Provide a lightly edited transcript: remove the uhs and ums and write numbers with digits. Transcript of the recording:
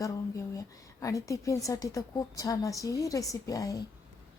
करून घेऊया. आणि टिफिनसाठी तर खूप छान अशी ही रेसिपी आहे.